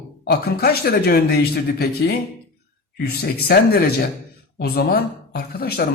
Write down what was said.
Akım kaç derece yön değiştirdi peki? 180 derece. O zaman arkadaşlarım,